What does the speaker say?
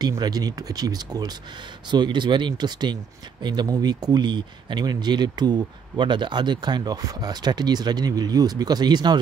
Team Rajini to achieve his goals. So it is very interesting in the movie Coolie and even in Jailer 2, what are the other kind of strategies Rajini will use, because he is now